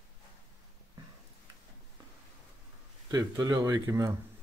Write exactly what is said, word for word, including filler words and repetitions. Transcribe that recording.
Taip, toliau eikime.